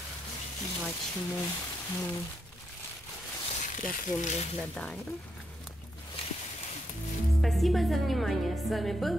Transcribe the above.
Бачимо ми, як він виглядає. Спасибо за внимание. С вами был